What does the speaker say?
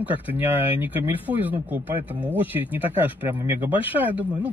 Как-то не камильфо из Внуково, поэтому очередь не такая уж прямо мега большая, думаю, ну,